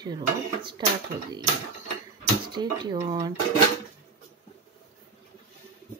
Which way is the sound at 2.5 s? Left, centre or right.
Centre.